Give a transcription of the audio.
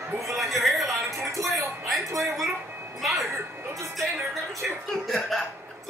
Moving like your hairline in 2012. I ain't playing with him. I'm out of here. Don't just stand there, grab a chair.